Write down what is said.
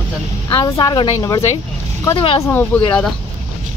आज 4 घन्टा हिँड्नुपर्छ है। कति बेलासम्म पुगेर त?